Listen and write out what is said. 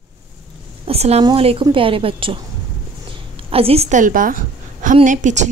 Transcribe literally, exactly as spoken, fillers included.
अस्सलामुअलैकुम प्यारे बच्चों, अज़ीज़ तलबा, हमने पिछले।